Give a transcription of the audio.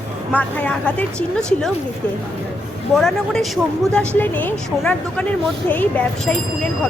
মাথায় আঘাতের চিহ্ন ছিল মৃতের। বরানগরের শম্ভুদাস লেনে সোনার দোকানের মধ্যেই ব্যবসায়ী খুনের ঘটনা।